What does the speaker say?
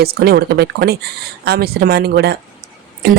వేసుకొని ఉడకబెట్టుకొని ఆ మిశ్రమాన్ని కూడా.